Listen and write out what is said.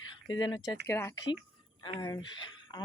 Reason হচ্ছে আজকে রাখি। আর।